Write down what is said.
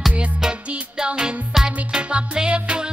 Grace, but deep down inside me keep a playful.